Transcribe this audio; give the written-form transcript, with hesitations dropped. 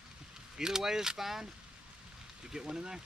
Either way is fine. You get one in there?